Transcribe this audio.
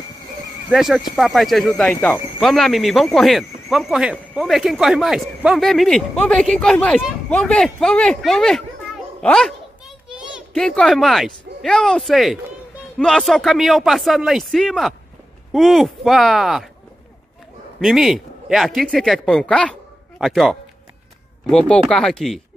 Deixa eu papai te ajudar então. Vamos lá, Mimi, vamos correndo. Vamos correndo. Vamos ver quem corre mais. Vamos ver, Mimi. Vamos ver quem corre mais. Vamos ver, vamos ver, vamos ver. Ó? Quem corre mais? Eu ou você? Nossa, olha o caminhão passando lá em cima. Ufa! Mimi, é aqui que você quer que põe um carro? Aqui, ó. Vou pôr o carro aqui.